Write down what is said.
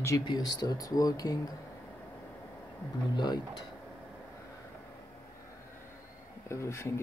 GPS starts working, blue light, everything.